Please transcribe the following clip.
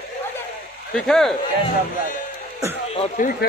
ठीक है, हाँ ठीक है।